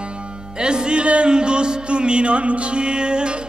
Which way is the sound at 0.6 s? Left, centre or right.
Right.